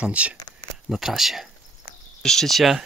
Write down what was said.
Na trasie. Przy szczycie.